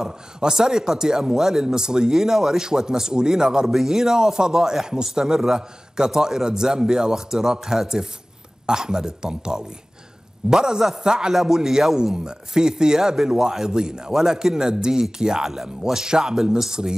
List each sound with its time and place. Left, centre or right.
0.0 s speech: centre